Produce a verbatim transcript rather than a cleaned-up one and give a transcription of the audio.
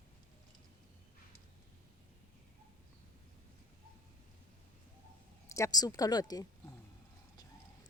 จับซุปเขาโลดติ อืมใช่